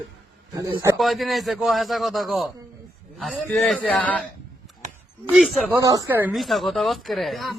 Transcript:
কয়দিন হয়েছে কো, হাসা কথা কো। আজকে হয়েছে। মিছা কথা করে, মিছা কথা করে।